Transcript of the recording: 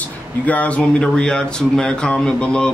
You guys want me to react to, man, comment below,